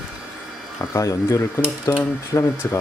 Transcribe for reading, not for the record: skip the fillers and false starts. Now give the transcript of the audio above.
아까 연결을 끊었던 필라멘트가